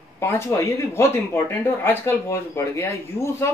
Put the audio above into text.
पांचवा, ये भी बहुत इंपॉर्टेंट है और आजकल बहुत बढ़ गया, यूज ऑफ।